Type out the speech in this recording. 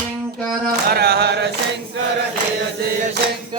Shankara. Hara Hara Shankara Jaya Jaya Shankara.